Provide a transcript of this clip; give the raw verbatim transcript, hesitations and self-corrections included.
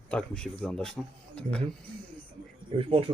Tak musi wyglądać, no. Tak. Mhm. Jakbyś łączył.